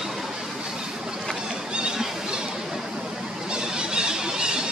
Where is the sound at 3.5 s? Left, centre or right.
Centre.